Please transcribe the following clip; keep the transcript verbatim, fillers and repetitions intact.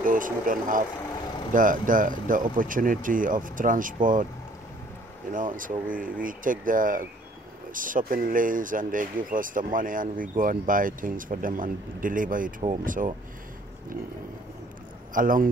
Those who don't have the, the, the opportunity of transport, you know, so we, we take the shopping list and they give us the money and we go and buy things for them and deliver it home. So mm, along.